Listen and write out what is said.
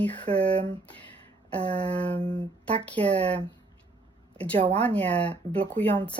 Nich takie działanie blokujące.